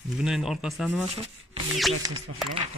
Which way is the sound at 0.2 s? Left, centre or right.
Centre.